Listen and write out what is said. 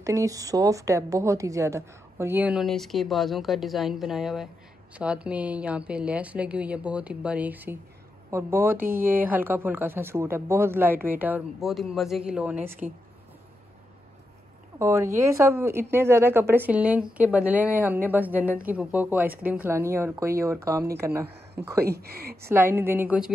इतनी सॉफ्ट है, बहुत ही ज़्यादा। और ये उन्होंने इसके बाजों का डिज़ाइन बनाया हुआ है, साथ में यहाँ पे लेस लगी हुई है बहुत ही बारीक सी, और बहुत ही ये हल्का फुल्का सा सूट है, बहुत लाइट वेट है और बहुत ही मज़े की लोन है इसकी। और ये सब इतने ज़्यादा कपड़े सिलने के बदले में हमने बस जन्नत की फुप्पो को आइसक्रीम खिलानी है और कोई और काम नहीं करना, कोई सिलाई नहीं देनी, कुछ भी।